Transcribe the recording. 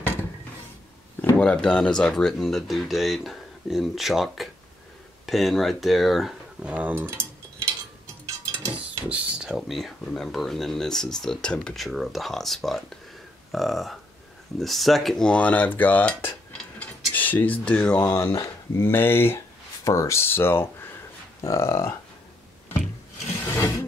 And what I've done is I've written the due date in chalk pen right there. Just help me remember. And then this is the temperature of the hot spot. And the second one I've got, she's due on May 1st. So